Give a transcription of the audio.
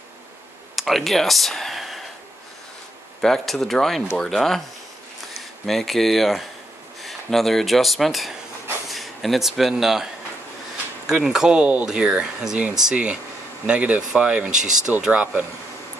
I guess back to the drawing board, huh? Make a another adjustment. And it's been good and cold here, as you can see, -5, and she's still dropping.